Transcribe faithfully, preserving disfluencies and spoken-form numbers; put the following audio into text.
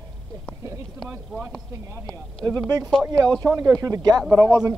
It's the most brightest thing out here. There's a big fuck. Yeah, I was trying to go through the gap, but I wasn't.